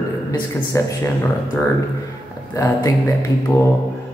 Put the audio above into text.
Misconception or a third thing that people